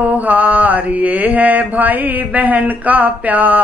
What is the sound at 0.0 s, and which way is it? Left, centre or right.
A woman's voice, right.